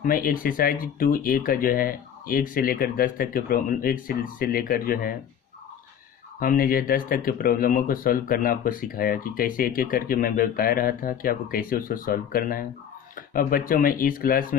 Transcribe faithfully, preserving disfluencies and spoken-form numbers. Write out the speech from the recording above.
मैं exercise two ए का जो है एक से लेकर दस तक के प्रॉब्लम, एक से, से लेकर जो है हमने जो है दस तक के प्रॉब्लमों को सॉल्व करना आपको सिखाया कि कैसे एक एक करके मैं बता रहा था कि आपको कैसे उसको सॉल्व करना है। अब बच्चों मैं इस क्लास में।